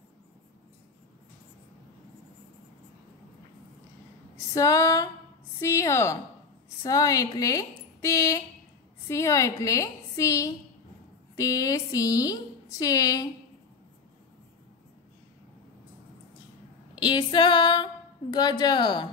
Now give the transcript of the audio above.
સ સિંહ. સ એટલે તે, સિંહ એટલે સિંહ. તે સિંહ છે. એષ ગજ.